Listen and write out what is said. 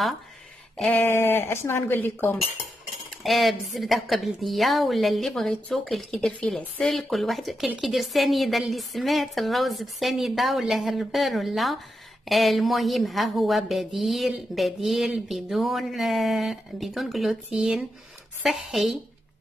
اشنو غنقول لكم، بالزبده هكا بلديه ولا اللي بغيتو. كاين اللي كيدير فيه العسل، كل واحد، كاين اللي كيدير سنيده، اللي سمعت الروز بسنيده ولا هربر ولا. المهم ها هو بديل بدون غلوتين، صحي.